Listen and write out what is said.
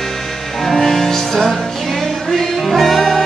Stuck in reverse.